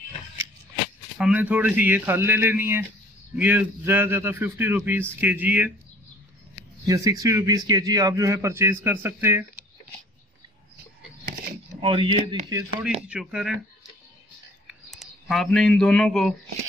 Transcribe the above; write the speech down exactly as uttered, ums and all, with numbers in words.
हमने थोड़ी सी ये खल ले लेनी है, ये ज़्यादा से ज़्यादा फिफ्टी रुपीज़ के जी है या सिक्सटी रुपीज़ के जी आप जो है परचेज़ कर सकते हैं। और ये देखिए थोड़ी सी चोकर है, आपने इन दोनों को।